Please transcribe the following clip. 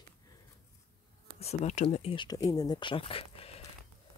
Zobaczymy jeszcze inny krzak.